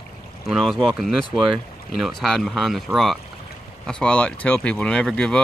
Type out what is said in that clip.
When I was walking this way, you know, it's hiding behind this rock. That's why I like to tell people to never give up.